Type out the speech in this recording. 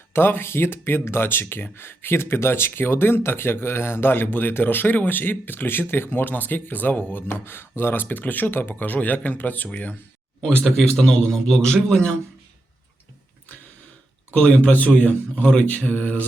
Та вхід під датчики. Вхід під датчики один, так як далі буде йти розширювач, і підключити їх можна скільки завгодно. Зараз підключу та покажу, як він працює. Ось такий встановлено блок живлення. Коли він працює, горить.